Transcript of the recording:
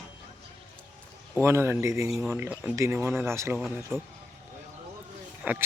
Owner అండి. దీని owner, అసలు ఓనరు.